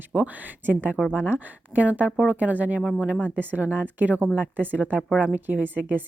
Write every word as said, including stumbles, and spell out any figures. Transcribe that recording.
আসবো, চিন্তা করবা না। কেন তারপরও কেন জানি আমার মনে মানতেছিল না, কীরকম লাগতেছিল। তারপর আমি কি হয়েছে গেছি।